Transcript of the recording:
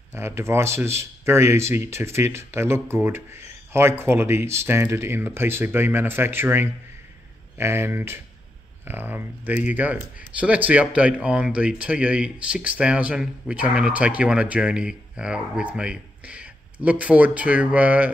Devices, very easy to fit, they look good, high quality standard in the PCB manufacturing, and there you go. So that's the update on the TE6000, which I'm going to take you on a journey with me. Look forward to